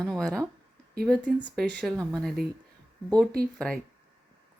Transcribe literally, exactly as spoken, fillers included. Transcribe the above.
ಭಾನುವಾರ. ಇವತ್ತಿನ ಸ್ಪೆಷಲ್ ನಮ್ಮನೇಲಿ ಬೋಟಿ ಫ್ರೈ.